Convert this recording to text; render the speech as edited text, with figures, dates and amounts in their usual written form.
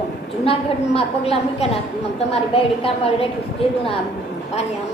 જુનાગઢમાં પગલાં મૂક્યા ને તમારી બાયડી કામવાળી રાખી તે દુણા પાણી.